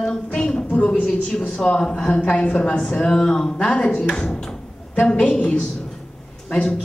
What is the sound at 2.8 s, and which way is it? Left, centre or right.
Speech, left.